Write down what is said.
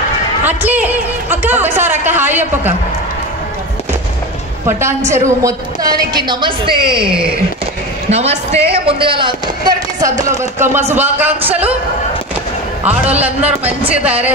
అట్లే అక్క. ఒకసారి అక్క హాయ్ చెప్పక్క. పటాన్ చెరువు మొత్తానికి నమస్తే నమస్తే. ముందుగా అందరికీ సద్దుల బతుకమ్మ శుభాకాంక్షలు. ఆడోళ్ళందరూ మంచిగా తయారై.